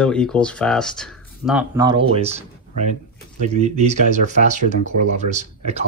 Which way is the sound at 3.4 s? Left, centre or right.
Centre.